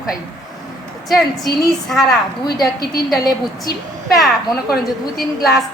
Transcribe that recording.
খাই, বুঝছেন? চিনি ছাড়া 2টা কি 3টা লেবু চিপ্পা, মনে করেন যে 2-3 গ্লাস।